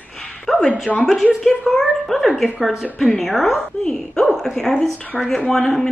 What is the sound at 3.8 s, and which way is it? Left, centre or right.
A woman's voice, centre.